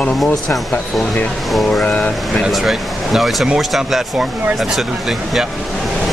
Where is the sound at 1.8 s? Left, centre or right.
Centre.